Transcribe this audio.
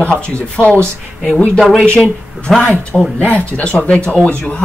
Have to use a force, and which direction, right or left. That's why vector always you.